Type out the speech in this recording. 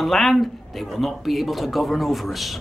Land, they will not be able to govern over us.